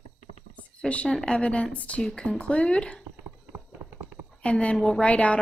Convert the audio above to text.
Sufficient evidence to conclude. And then we'll write out